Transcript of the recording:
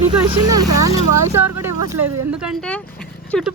మీకు విషయం తెలుసా, నేను వాయిస్ ఓవర్ కూడా ఇవ్వట్లేదు, ఎందుకంటే చుట్టూ.